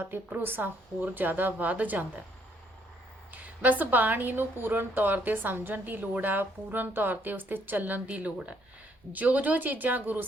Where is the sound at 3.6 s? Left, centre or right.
Right.